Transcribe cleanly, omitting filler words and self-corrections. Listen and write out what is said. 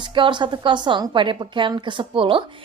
Skor 1-0 pada pekan ke-10.